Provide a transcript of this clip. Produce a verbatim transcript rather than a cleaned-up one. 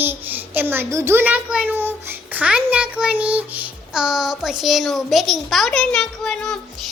એમાં દૂધ નાખવાનું, ખાંડ નાખવાની, અ, પછી એનું બેકિંગ પાવડર નાખવાનો.